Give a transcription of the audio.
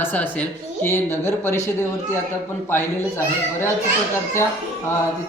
असं असेल की नगर परिषदेवरती आता आपण पाहिलेलंच आहे, बऱ्याच प्रकारच्या.